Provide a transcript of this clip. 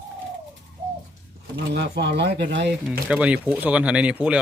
นั่นละฟ้าวหลายก็ได้ กับอันนี้ผุซะก่อน อันนี้ผุแล้